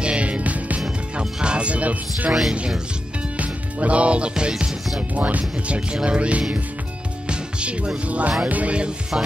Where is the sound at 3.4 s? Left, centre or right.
Right.